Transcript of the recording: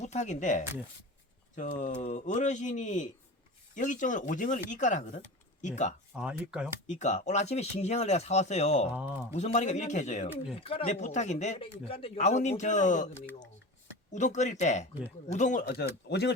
부탁인데 예. 저 어르신이 여기 쪽은 오징어를 이까라 하거든. 이까. 아, 이까요? 이까. 오늘 아침에 싱싱한 걸 내가 사왔어요. 아, 무슨 말인가 이렇게 해줘요. 예. 내 부탁인데 아우님 우동 끓일 때 예. 우동을 오징어를.